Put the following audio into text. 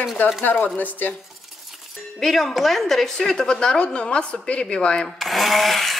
До однородности. Берем блендер и все это в однородную массу перебиваем.